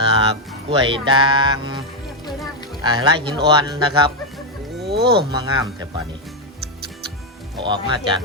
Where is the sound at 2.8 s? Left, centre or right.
Centre.